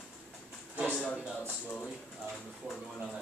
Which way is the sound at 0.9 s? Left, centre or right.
Left.